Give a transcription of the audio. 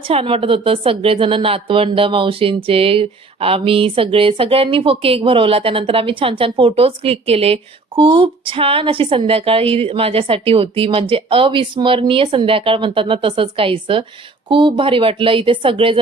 छान वाटत होतं. सगळेजण नातवंड मावशींचे, आम्ही सगळे, सगळ्यांनी केक भरवला. त्यानंतर आम्ही छान छान फोटोज क्लिक केले. खूप छान अशी संध्याकाळ ही माझ्यासाठी होती, म्हणजे अविस्मरणीय संध्याकाळ म्हणतात ना तसंच काहीसं. खूप भारी वाटलं. इथे सगळेजण.